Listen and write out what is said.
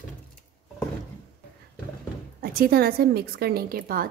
अच्छी तरह से मिक्स करने के बाद।